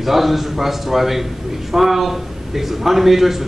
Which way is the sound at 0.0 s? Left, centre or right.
Centre.